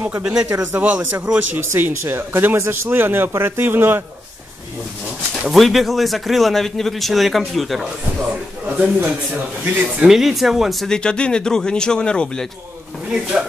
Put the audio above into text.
Кабінеті роздавалися гроші і все інше. Коли ми зайшли, вони оперативно вибігли, закрили, навіть не виключили комп'ютер. А де міліція? Міліція вон сидить один і другий, нічого не роблять.